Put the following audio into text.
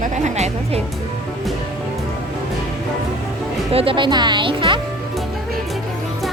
ไม่ไปทางไหนสักที เธอจะไปไหนคะ